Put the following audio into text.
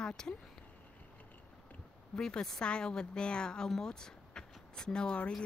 Mountain. Riverside over there, almost snow already.